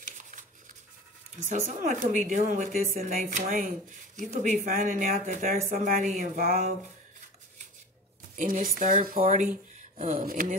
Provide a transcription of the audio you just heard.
So someone could be dealing with this and they flame. You could be finding out that there's somebody involved in this third party, in this.